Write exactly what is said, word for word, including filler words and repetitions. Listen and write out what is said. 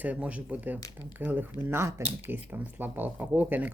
Це може бути там келих вина, там якийсь там слабоалкоголка, я не.